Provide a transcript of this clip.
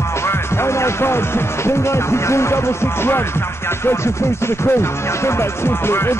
0956 292 661. Gets you through to the crew. Spin back swiftly.